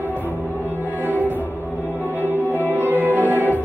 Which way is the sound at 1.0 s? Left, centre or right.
Right.